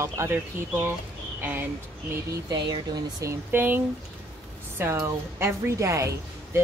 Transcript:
Help other people, and maybe they are doing the same thing. So every day,